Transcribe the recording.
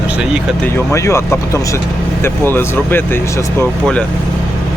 Ще їхати, йо-майо, а та потім ще те поле зробити і ще з того поля.